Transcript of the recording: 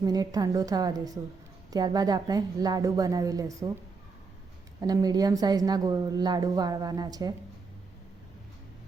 Minute ઠંડુ થવા દઈશું. ત્યારબાદ આપણે લાડુ બનાવી લેશું અને મીડિયમ સાઇઝના લાડુ વાળવાના છે.